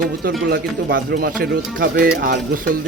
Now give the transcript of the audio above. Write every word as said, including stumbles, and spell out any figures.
কবুতরগুলো কিন্তু ভাদ্র মাসে রোদ খাবে আর গোসল।